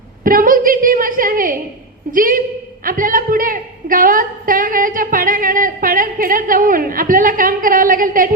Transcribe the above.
प्रमुख जी टीम अशी आहे जी आपल्याला पुढे गावात, तळागाळाच्या पाड्या खेड्यात जाऊन आपल्याला काम करावं लागेल त्या.